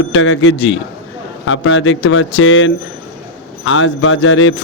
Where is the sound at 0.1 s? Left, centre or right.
Left.